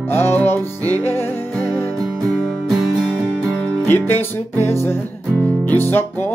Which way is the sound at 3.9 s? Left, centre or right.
Left.